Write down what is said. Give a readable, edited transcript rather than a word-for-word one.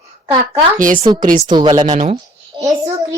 కాక యేసుక్రీస్తు వలనను. యేసు.